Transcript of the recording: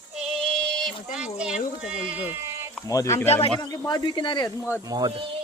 मोठ्यान हळू कसं बोलतो? आमच्या मध विकणार. पाठीमागे मध विकणारे आहेत, मध. मध.